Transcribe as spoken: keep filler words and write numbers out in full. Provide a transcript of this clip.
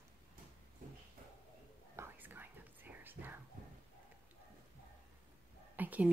Oh, he's going upstairs now. I can.